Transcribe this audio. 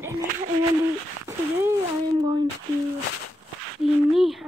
And today I am going to do the knee.